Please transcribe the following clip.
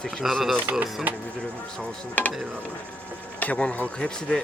Allah razı olsun. Yani müdürüm sağ olsun. Eyvallah. Keban halkı hepsi de.